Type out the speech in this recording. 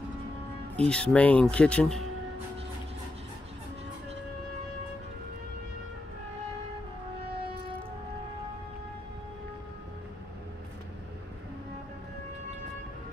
East Main kitchen.